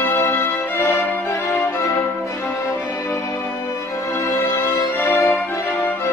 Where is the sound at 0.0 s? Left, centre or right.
Left.